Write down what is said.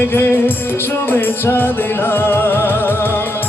শুভেচ্ছা দিলাম।